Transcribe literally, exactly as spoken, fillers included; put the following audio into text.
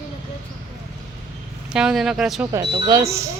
ત્યાં સુધી નકરા છોકરા તો ગર્લ્સ.